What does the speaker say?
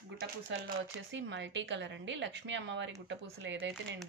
గుట్టపూసల్లో వచ్చేసి multi colour అండి. లక్ష్మీ అమ్మవారి గుట్టపూసలు ఏదైతే నేను